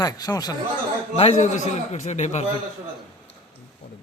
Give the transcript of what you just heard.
থাক, সমস্যা নেই, ভাই যেহেতু সিলেক্ট করছে ওটাই পারফেক্ট।